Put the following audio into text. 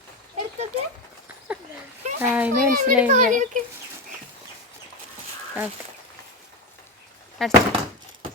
എടുത്തൊക്കെ. ആ, ഇനി മനസ്സിലായി. ഓക്കെ, അടച്ചോ.